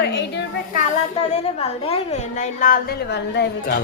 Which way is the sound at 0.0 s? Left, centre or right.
Left.